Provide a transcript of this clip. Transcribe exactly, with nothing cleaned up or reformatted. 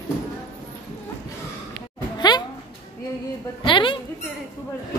हैं? ये ये अरे।